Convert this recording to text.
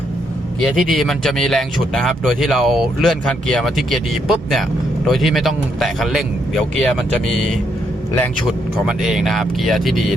เกียร์ที่ดีมันจะมีแรงฉุดนะครับ โดยที่เราเลื่อนคันเกียร์มาที่เกียร์ D ปุ๊บเนี่ย โดยที่ไม่ต้องแตะคันเร่ง เดี๋ยวเกียร์มันจะมี แรงฉุดของมันเองนะครับ เกียร์ที่ดี